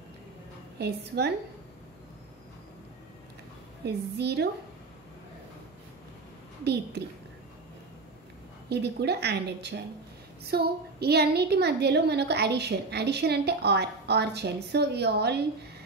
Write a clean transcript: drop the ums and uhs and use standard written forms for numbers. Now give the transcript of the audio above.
S1 S0 D3, ఇది కూడా యాండెడ్ చేయాలి. సో ఈ అన్నిటి మధ్యలో మనకు అడిషన్ అంటే ఆర్ చేయాలి. సో ఈ ఆల్.